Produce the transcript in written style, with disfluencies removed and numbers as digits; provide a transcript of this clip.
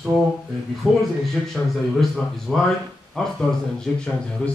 So before the injection, the urethra is wide. After the injection, the urethra.